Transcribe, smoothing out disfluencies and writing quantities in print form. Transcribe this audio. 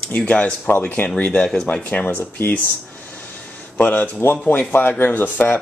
You guys probably can't read that because my camera's a piece. But it's 1.5 grams of fat.